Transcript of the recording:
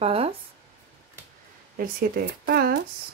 Espadas, el 7 de espadas.